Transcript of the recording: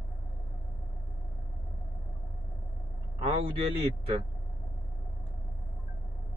Audio Elite.